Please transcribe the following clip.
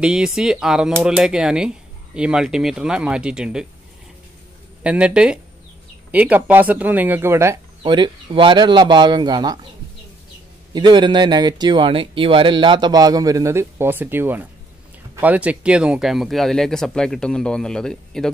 DC 600-ലേക്ക് ഞാൻ ഈ മൾട്ടിമീറ്ററിനെ മാറ്റിയിട്ടുണ്ട്. എന്നിട്ട് ഈ കപ്പാസിറ്റർ നിങ്ങൾക്കിവിടെ ഒരു വരയുള്ള ഭാഗം കാണാം. ഇത് വരുന്നത് നെഗറ്റീവാണ്, ഈ വരയില്ലാത്ത ഭാഗം വരുന്നത് പോസിറ്റീവാണ്. അപ്പോൾ അത് ചെക്ക് ചെയ്ത് നോക്കാം നമുക്ക് അതിലേക്ക് സപ്ലൈ കിട്ടുന്നുണ്ടോ എന്നുള്ളത്. ഇതൊക്കെ.